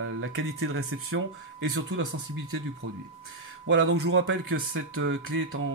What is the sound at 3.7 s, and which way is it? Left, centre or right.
Speech, right.